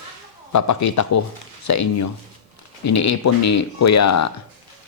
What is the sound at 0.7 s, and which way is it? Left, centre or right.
Speech, left.